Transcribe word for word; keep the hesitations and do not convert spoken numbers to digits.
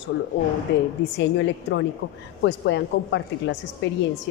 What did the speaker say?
O de diseño electrónico, pues puedan compartir las experiencias.